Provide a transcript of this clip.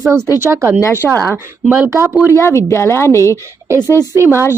संस्थेच्या कन्याशाळा मलकापूर या विद्यालयाने SSC March.